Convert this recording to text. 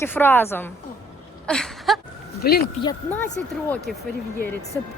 Разом. Блін, 15 років Рів'єрі. Це.